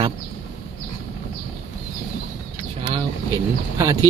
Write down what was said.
เช้าเห็นพระอาทิตย์